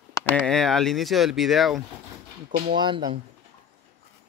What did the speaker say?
Al inicio del video. ¿Cómo andan?